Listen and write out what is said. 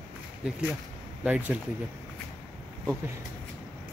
देख लिया, लाइट जल रही है। ओके।